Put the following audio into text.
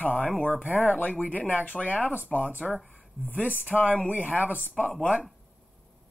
Time where apparently we didn't actually have a sponsor. This time we have a spot. What?